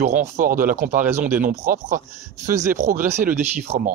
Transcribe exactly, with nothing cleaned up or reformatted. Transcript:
Renfort de la comparaison des noms propres faisait progresser le déchiffrement.